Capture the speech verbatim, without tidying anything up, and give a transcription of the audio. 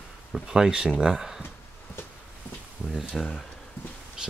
Replacing that with uh, some